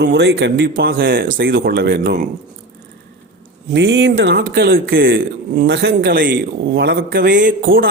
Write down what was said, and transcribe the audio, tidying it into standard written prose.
முறை கண்டிப்பாக செய்து கொள்ள வேண்டும். நீண்ட நாட்களுக்கு நகங்களை வளர்க்கவே கூடாது.